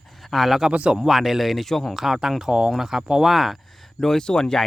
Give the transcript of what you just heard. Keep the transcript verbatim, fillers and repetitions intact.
อ่าแล้วก็ผสมหว่านได้เลยในช่วงของข้าวตั้งท้องนะครับ เพราะว่าโดยส่วนใหญ่